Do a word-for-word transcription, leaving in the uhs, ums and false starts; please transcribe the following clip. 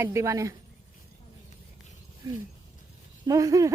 দিবানে। বন্ধুরা।